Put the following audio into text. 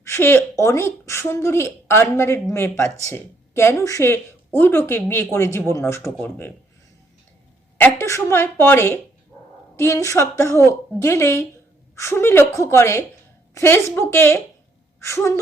সে অনেক সুন্দরী আনম্যারিড মেয়ে পাচ্ছে, কেন সে উইডোকে বিয়ে করে জীবন নষ্ট করবে? একটা সময় পরে 3 সপ্তাহ গেলেই সুমি লক্ষ্য করে ফেসবুকে সুন্দর।